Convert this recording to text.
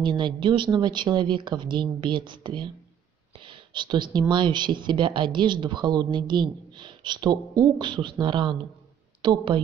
Ненадежного человека в день бедствия. Что снимающий с себя одежду в холодный день, что уксус на рану, то.